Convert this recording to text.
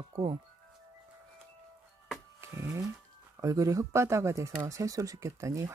이렇게 얼굴이 흙바다가 돼서 세수를 시켰더니.